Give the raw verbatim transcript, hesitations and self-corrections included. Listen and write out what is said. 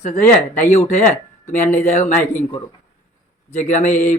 যাইয়ে ডাইয়ে উঠে তুমি আর নিয়ে যায় মাইকিং করো যে গ্রামে এই।